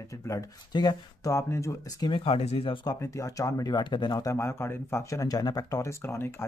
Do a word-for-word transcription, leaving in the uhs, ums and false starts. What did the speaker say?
Blood, ठीक है। तो आपने जो ischaemic heart disease है उसको आपने चार में डिवाइड कर देना होता है, myocardial infarction, angina pectoris, chronic।